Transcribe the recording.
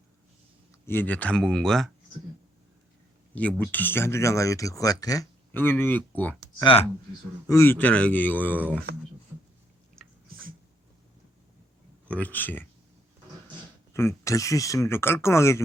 이게 이제 다 먹은 거야? 이게 물티슈 한두 장 가지고 될 것 같아? 여기 있고, 야, 여기 있잖아, 여기 이거. 그렇지. 좀 될 수 있으면 좀 깔끔하게 좀.